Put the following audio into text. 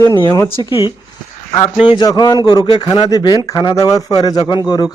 নিয়ম হচ্ছে কি, আপনি যখন গরুকে খানা দিবেন, খানা দেওয়ার পরে যখন গরু